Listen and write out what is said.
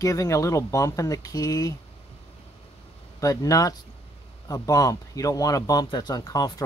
Giving a little bump in the key, but not a bump. You don't want a bump that's uncomfortable.